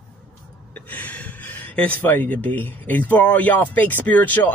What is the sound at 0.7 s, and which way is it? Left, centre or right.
Speech, left.